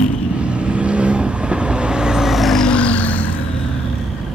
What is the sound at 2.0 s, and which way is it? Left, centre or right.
Vehicle, centre.